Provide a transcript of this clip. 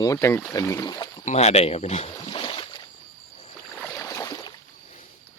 จังมาได้ครับพี่น้อง